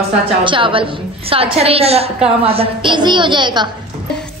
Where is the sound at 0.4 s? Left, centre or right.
Centre.